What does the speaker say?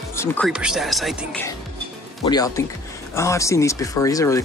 Some creeper status, I think. What do y'all think? Oh, I've seen these before. These are really